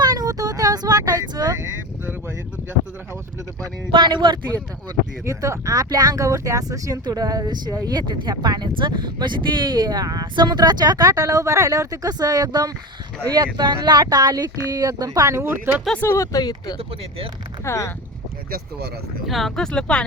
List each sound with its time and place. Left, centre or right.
0.0 s a sound: right
3.9 s speech: right
5.2 s speech: right
10.3 s speech: right
11.1 s speech: right
14.0 s speech: right
15.4 s speech: right
16.0 s speech: left
17.7 s speech: left
19.3 s speech: centre